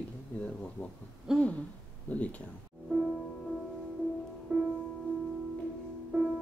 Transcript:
I det på en måte. Det liker jeg.